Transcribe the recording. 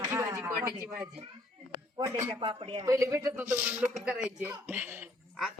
भाजी, कोंड्याची भाजी. कोंड्याच्या पापड्या. पहिले भेटत नव्हतं म्हणून लोक करायचे. आता.